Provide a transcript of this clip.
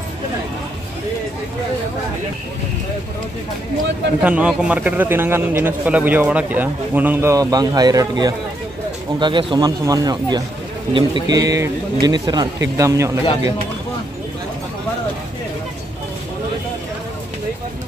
ᱮᱱᱠᱷᱟᱱ ᱱᱚᱣᱟ ᱠᱚ ᱢᱟᱨᱠᱮᱴ ᱨᱮ ᱛᱤᱱᱟᱹᱜ ᱜᱟᱱ ᱡᱤᱱᱤᱥ ᱠᱚᱞᱮ ᱵᱩᱡᱷᱟᱹᱣ ᱵᱟᱲᱟ ᱠᱮᱜᱼᱟ, ᱩᱱᱟᱹᱝ ᱫᱚ ᱵᱟᱝ ᱦᱟᱭ ᱨᱮᱴ ᱜᱮᱭᱟ, ᱚᱱᱠᱟ ᱜᱮ ᱥᱚᱢᱟᱱ ᱥᱚᱢᱟᱱ ᱧᱚᱜ ᱜᱮᱭᱟ, ᱡᱮᱢᱛᱤ ᱠᱤ ᱡᱤᱱᱤᱥ ᱨᱮᱱᱟᱜ ᱴᱷᱤᱠ ᱫᱟᱢ ᱧᱚᱜ ᱞᱮᱠᱟ ᱜᱮ᱾